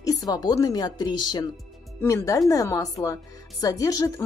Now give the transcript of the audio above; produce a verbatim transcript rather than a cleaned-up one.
и свободными от трещин. Миндальное масло содержит